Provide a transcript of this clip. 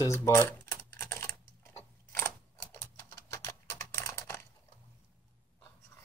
But.